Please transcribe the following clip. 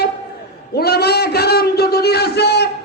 উলামায়ে কেরাম যতদিন আছে।